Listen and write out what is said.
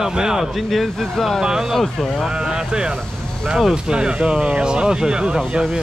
没有，今天是在二水哦。这样了，二水的二水市场对面。